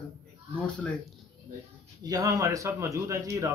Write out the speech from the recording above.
Notes ले। यहाँ हमारे साथ मौजूद हैं जी।